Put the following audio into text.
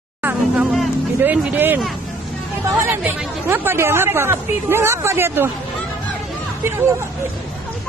Videoin, videoin. Ngapa dia? Ngapa? Dia ngapa dia tuh?